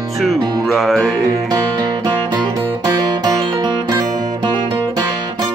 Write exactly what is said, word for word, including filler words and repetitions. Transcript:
To right.